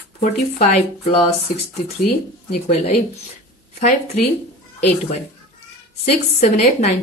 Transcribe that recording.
45 plus 63 equal है 538 भयो। 6 7 8 9।